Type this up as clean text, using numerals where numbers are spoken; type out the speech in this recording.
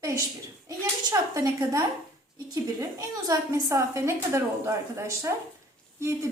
5 birim. Yarıçapta ne kadar? 2 birim. En uzak mesafe ne kadar oldu arkadaşlar? 7.